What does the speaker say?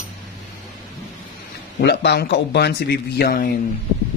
Wala pa akong kauban si Vivian.